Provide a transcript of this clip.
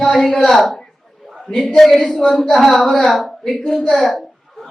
ಶಾಹಿಗಳ ನಿದ್ದೆಗೆಡಿಸುವಂತಹ ಅವರ ವಿಕೃತ.